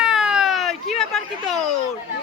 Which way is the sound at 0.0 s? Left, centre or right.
Centre.